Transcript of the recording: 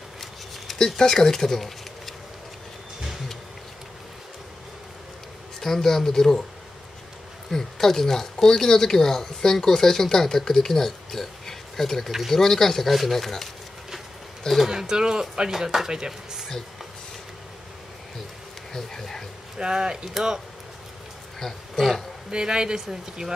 で、確かできたと思う。うん、 Stand and draw。うん、書いてない。攻撃の時は先行最初のターンアタックできないって書いてあるけど、ドローに関しては書いてないから大丈夫。うん、ドローありだって書いてあります。はい。ライド。はい。バー。で、ライドした時は。